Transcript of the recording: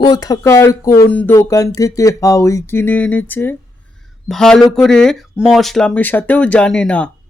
কোথাকার কোন দোকান থেকে হাউই কিনে এনেছে, ভালো করে মশলা মেশাতেও জানে না।